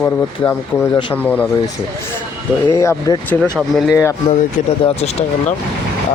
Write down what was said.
পরবর্তী দাম কমে যাওয়ার সম্ভাবনা রয়েছে। তো এই আপডেট ছিল, সব মিলিয়ে আপনাদেরকে এটা দেওয়ার চেষ্টা করলাম।